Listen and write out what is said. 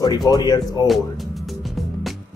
44 years old.